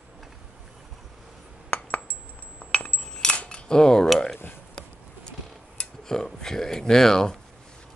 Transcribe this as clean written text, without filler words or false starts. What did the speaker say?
All right. Okay, now.